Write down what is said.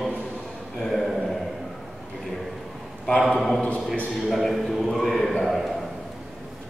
Perché parto molto spesso io da lettore, da